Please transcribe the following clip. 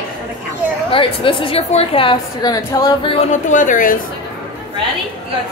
All right, so this is your forecast. You're going to tell everyone what the weather is. Ready? You got.